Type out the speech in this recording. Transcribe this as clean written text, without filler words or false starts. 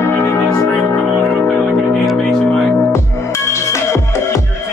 And then the screen would come on and it would play like an animation, like just something going on to keep your attention.